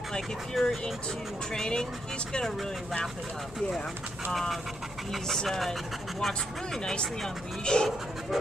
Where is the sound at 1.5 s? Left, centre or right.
Centre.